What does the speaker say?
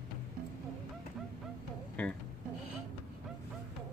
Here.